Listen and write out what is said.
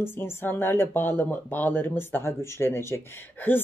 İnsanlarla bağlarımız daha güçlenecek. Hız.